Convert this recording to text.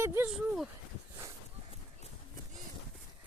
Я біжу.